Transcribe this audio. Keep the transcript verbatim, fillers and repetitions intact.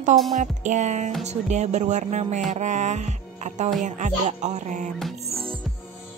Tomat yang sudah berwarna merah atau yang agak orange.